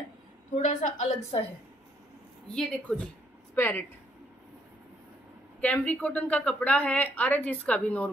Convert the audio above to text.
थोड़ा सा अलग सा है। ये देखो जी, parrot cambric cotton का कपड़ा है, अर्ज इसका भी।